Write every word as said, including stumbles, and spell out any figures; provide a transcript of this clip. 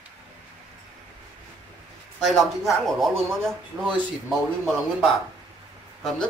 Tay nắm chính hãng của nó luôn các bác nhá. Nó hơi xỉn màu nhưng mà là nguyên bản. Cầm rất.